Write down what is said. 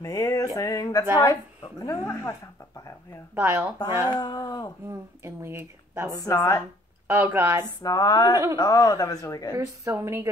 Amazing. That's how I... No, not how I found Bile, yeah. Bile. Bile. Yeah. In League. That was Snot. The song. Oh, God. Snot. Oh, that was really good. There's so many good